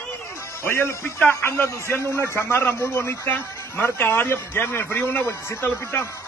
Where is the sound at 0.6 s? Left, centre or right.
Left.